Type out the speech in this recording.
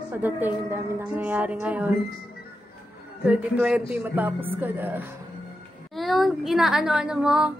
Padating, ang dami nangyayari ngayon. 2020, matapos ka na. Ano yung inaano-ano mo?